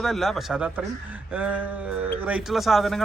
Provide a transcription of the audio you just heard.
അതല്ല, പക്ഷെ അത് അത്രയും റേറ്റുള്ള സാധനങ്ങൾ.